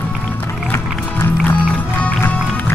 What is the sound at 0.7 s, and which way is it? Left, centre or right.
Music, left.